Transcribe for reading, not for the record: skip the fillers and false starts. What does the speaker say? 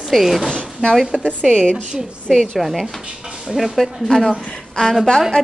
Sage. Now we put the sage. Sage はね。We're gonna put about a